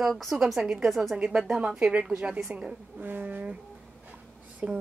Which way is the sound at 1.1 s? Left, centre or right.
Right.